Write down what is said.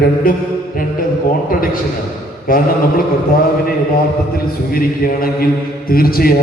രണ്ടും രണ്ട് കോൺട്രഡിക്ഷനാണ്. കാരണം നമ്മൾ കർത്താവിനെ യഥാർത്ഥത്തിൽ സ്വീകരിക്കുകയാണെങ്കിൽ തീർച്ചയായും.